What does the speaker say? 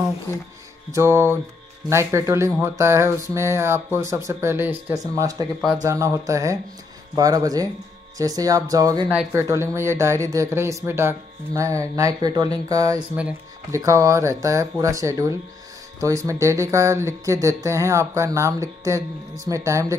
हूँ कि जो नाइट पेट्रोलिंग होता है उसमें आपको सबसे पहले स्टेशन मास्टर के पास जाना होता है 12 बजे। जैसे ही आप जाओगे नाइट पेट्रोलिंग में, ये डायरी देख रहे हैं, इसमें नाइट पेट्रोलिंग का इसमें लिखा हुआ रहता है पूरा शेड्यूल। तो इसमें डेली का लिख के देते हैं, आपका नाम लिखते हैं, इसमें टाइम।